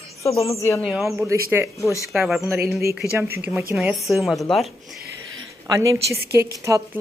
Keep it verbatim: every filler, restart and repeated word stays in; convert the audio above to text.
Sobamız yanıyor. Burada işte bulaşıklar var. Bunları elimde yıkayacağım çünkü makineye sığmadılar. Annem cheesecake, tatlı.